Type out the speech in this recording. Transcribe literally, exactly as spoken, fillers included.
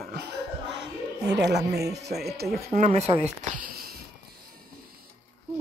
Mira la mesa esta. Yo quiero una mesa de esta.